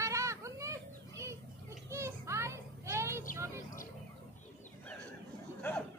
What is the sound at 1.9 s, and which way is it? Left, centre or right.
Children playing, centre.